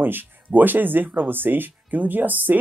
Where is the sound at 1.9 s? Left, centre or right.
Right.